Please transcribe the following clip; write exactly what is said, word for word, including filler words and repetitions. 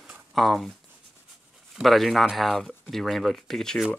Um, but I do not have the Rainbow Pikachu.